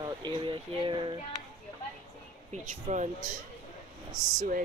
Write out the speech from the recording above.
Area here, beachfront, Suez.